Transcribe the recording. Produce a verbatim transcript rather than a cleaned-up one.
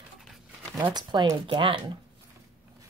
Let's play again.